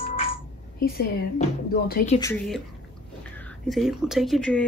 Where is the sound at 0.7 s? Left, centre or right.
Left.